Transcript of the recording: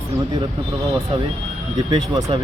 Shrimati Ratnaprabha Vasave, Dipesh Vasave.